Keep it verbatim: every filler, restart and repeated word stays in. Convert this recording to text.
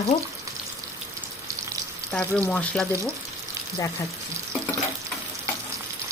হোক, তারপরে মশলা দেব, দেখাচ্ছি।